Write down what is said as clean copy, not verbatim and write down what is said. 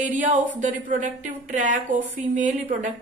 Area of the reproductive tract of female reproductive.